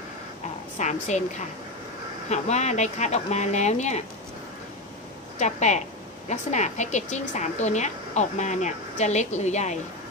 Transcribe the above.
3 เซนค่ะ หากว่า die cut ออกมาแล้วเนี่ย จะแปะลักษณะ packaging 3 ตัวเนี้ยออกมาเนี่ยจะเล็กหรือใหญ่